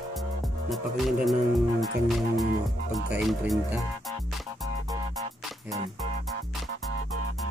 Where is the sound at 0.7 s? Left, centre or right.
Centre.